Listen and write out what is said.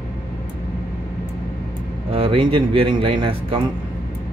Range and bearing line has come.